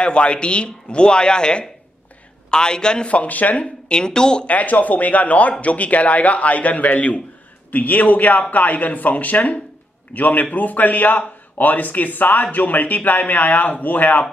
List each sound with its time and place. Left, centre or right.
0.0 s a man's voice: left
3.1 s speech: left
4.5 s a man's voice: left